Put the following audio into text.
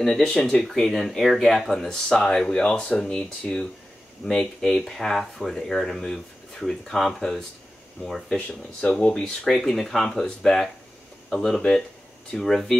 In addition to creating an air gap on the side, we also need to make a path for the air to move through the compost more efficiently. So we'll be scraping the compost back a little bit to reveal.